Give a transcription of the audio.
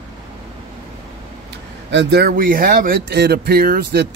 And there we have it. It appears that